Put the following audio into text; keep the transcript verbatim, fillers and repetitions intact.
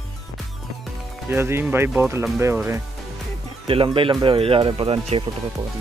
ये अजीम भाई बहुत लंबे हो रहे हैं, ये लंबे ही लंबे हो जा रहे हैं, पता नहीं छः फुट पर पहुँच।